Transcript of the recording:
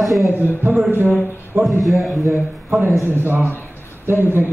Such as temperature, voltage, and hotness, and so on. Then you can.